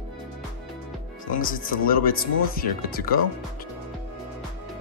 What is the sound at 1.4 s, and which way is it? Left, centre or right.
Speech, left.